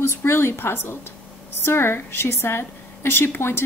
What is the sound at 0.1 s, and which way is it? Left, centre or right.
A woman's voice, left.